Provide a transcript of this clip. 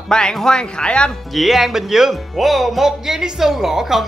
Bạn Hoàng Khải Anh, Dĩ An, Bình Dương. Wow, một Zenitsu gỗ không.